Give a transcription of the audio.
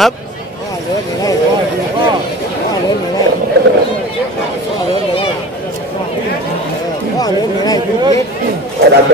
ครับ